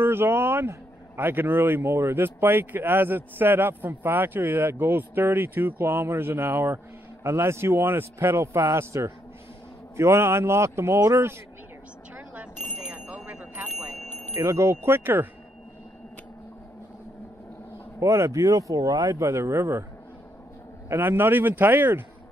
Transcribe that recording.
On, I can really motor. This bike, as it's set up from factory, that goes 32 kilometers an hour, unless you want to pedal faster. If you want to unlock the motors, 200 meters, turn left to stay on Bow River Pathway. It'll go quicker. What a beautiful ride by the river. And I'm not even tired.